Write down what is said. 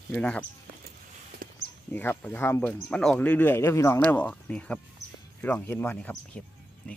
อยู่นะครับ นี่ครับ ผมจะพาเบิ่ง มันออกเรื่อยๆ เด้อพี่น้องเด้อ ออก นี่ครับ พี่น้องเห็นบ่นี่ครับ เห็ด นี่